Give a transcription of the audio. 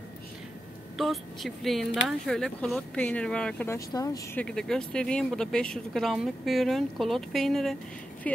Dost Çiftliği'nden şöyle kolot peyniri var arkadaşlar. Şu şekilde göstereyim. Bu da 500 gramlık bir ürün. Kolot peyniri.